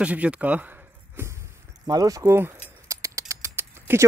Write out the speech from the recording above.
Szybciutko. Maluszku. Kiciu.